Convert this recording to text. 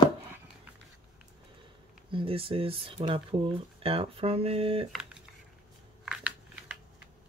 And this is what I pulled out from it.